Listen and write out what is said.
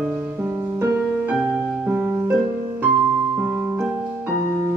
(no speech)